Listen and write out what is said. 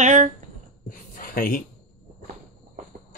There. Right?